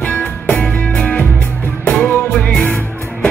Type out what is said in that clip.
No way.